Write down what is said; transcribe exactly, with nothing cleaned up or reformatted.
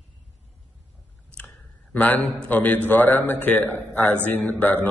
من امیدوارم که از این برنامه.